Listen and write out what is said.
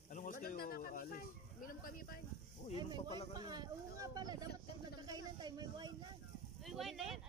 Anong oras kayo alis? Minom kami pa. Oh, inom pa pala kayo. Oo nga pala, dapat nagkakainan tayo, may wine na. Uy, wine na yan.